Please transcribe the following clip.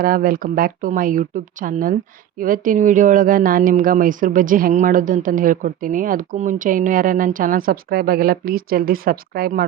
Welcome back to my YouTube channel. ಇವತ್ತಿನ video ಒಳಗೆ ನಾನು ನಿಮ್ಗೆ ಮೈಸೂರು ಬಜ್ಜಿ ಹೆಂಗೆ ಮಾಡೋದು ಅಂತಂದು ಹೇಳ್ಕೊಡ್ತೀನಿ. ಅದಕ್ಕೂ ಮುಂಚೆ ಇನ್ನೂ ಯಾರು ನನ್ನ ಚಾನಲ್ ಸಬ್ಸ್ಕ್ರೈಬ್ ಆಗಿಲ್ಲ, ಪ್ಲೀಸ್ ಜಲ್ದಿ ಸಬ್ಸ್ಕ್ರೈಬ್.